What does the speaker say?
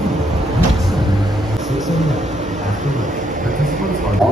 6 a.m. After lunch, participants are.